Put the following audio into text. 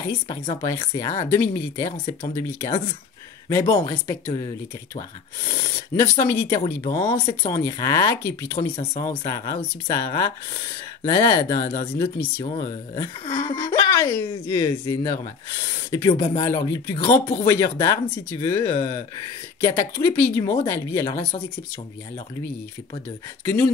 Par exemple en RCA, 2000 militaires en septembre 2015. Mais bon, on respecte les territoires, hein. 900 militaires au Liban, 700 en Irak, et puis 3500 au Sahara, au Sub-Sahara. Là, dans une autre mission. C'est énorme. Et puis Obama, alors lui, le plus grand pourvoyeur d'armes, si tu veux, qui attaque tous les pays du monde, à lui. Alors là, sans exception, lui. Alors lui, il fait pas de... Parce que nous, le